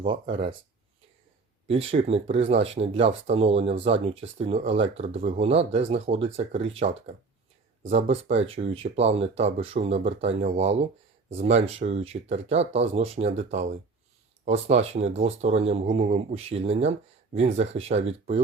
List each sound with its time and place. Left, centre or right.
0.0 s speech: right
1.6 s speech: right
14.7 s speech: right